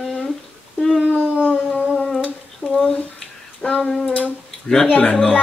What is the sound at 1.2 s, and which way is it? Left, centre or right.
Howl, right.